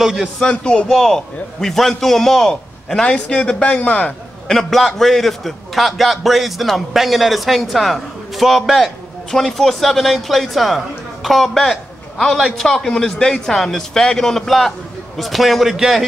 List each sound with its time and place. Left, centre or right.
0.0 s music: centre
0.4 s a man's voice: centre
4.5 s a man's voice: centre